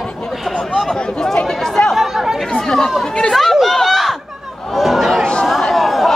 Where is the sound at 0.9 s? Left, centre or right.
Centre.